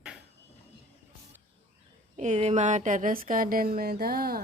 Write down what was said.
ఇది మా terrace garden మీద.